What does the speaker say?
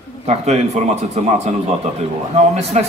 Tak to je informace, co má cenu zlata, ty vole. No, my jsme